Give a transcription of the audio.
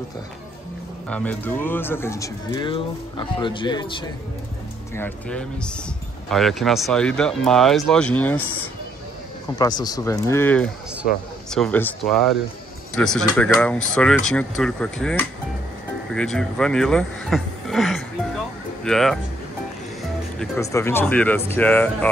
A Medusa, que a gente viu, Afrodite, tem Artemis. Aí aqui na saída, mais lojinhas. Comprar seu souvenir, seu vestuário. Decidi pegar um sorvetinho turco aqui. Peguei de vanilla. Yeah. E custa 20 liras, que é, ó,